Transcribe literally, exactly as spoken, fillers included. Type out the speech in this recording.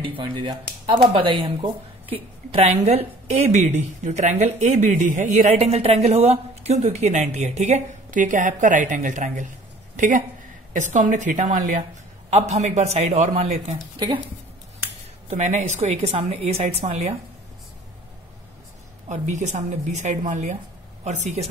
D point दे दिया। अब आप बताइए हमको कि triangle A B D, जो triangle A B D है ये right angle triangle होगा, क्यों? क्योंकि ये नाइंटी है, ठीक है। तो ये क्या है आपका right angle triangle, ठीक है। इसको हमने थीटा मान लिया। अब हम एक बार साइड और मान लेते हैं, ठीक है। तो मैंने इसको ए के सामने ए साइड्स मान लिया और बी के सामने बी साइड मान लिया और सी के।